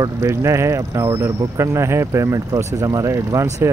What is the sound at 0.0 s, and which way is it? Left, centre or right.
Speech, right.